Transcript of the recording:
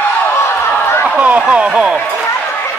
Oh.